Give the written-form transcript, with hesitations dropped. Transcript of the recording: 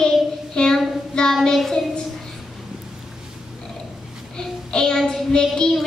Gave him the mittens, and Mickey.